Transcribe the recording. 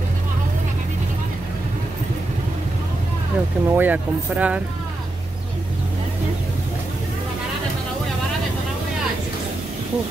Creo que me voy a comprar.